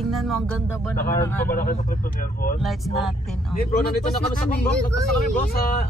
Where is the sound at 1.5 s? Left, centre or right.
Left.